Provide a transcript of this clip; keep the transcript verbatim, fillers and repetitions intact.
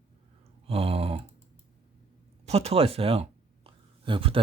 어, 포토가 있어요. 예,